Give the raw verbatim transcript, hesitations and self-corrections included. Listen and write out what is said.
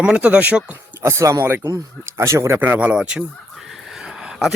সম্মানিত দর্শক, আসসালামু আলাইকুম। আশা করি আপনারা ভালো আছেন।